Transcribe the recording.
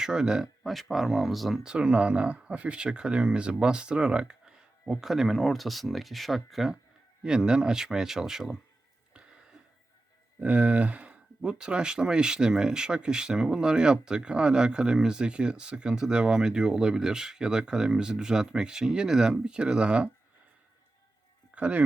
Şöyle baş parmağımızın tırnağına hafifçe kalemimizi bastırarak o kalemin ortasındaki şakkı yeniden açmaya çalışalım. Bu tıraşlama işlemi, şak işlemi, bunları yaptık. Hala kalemimizdeki sıkıntı devam ediyor olabilir ya da kalemimizi düzeltmek için yeniden bir kere daha kalem.